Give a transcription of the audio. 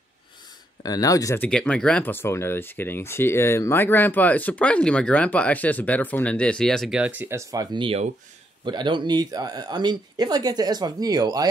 And now I just have to get my grandpa's phone. No, just kidding. My grandpa, surprisingly, my grandpa actually has a better phone than this. He has a Galaxy S5 Neo. But I don't need, I mean, if I get the S5 Neo, I